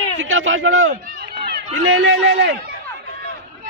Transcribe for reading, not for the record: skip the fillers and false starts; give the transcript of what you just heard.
ಸಿಕ್ಕ ಫಾಸ್ಟ್ ಮಾಡು. ಇಲ್ಲೇ ಇಲ್ಲೇ ಇಲ್ಲೇ ಇಲ್ಲೇ.